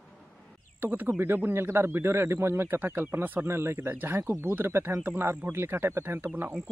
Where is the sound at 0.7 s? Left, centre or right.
Right.